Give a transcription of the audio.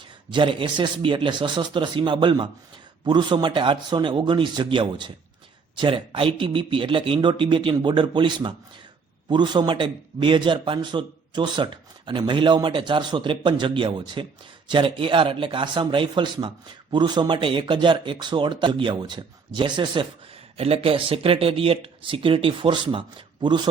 જ્યારે એસએસબી એટલે સશસ્ત્ર સીમા બલમાં પુરુષો માટે 819 જગ્યાઓ છે. જ્યારે આઈટીબીપી એટલે કે Indo Tibetan border પોલીસમાં પુરુષો માટે 2564 અને મહિલાઓ માટે 453 જગ્યાઓ છે. જ્યારે એઆર એટલે કે આસામ રાઇફલ્સમાં પુરુષો માટે 1148 જગ્યાઓ છે. એસએસએફ એટલે કે સેક્રેટેરિએટ સિક્યુરિટી ફોર્સમાં પુરુષો.